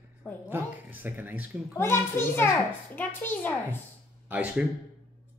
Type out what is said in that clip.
Wait, what? Look, it's like an ice cream cone. We got tweezers. We got tweezers. Ice cream.